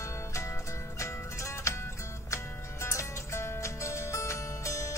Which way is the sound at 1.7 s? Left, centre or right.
Left.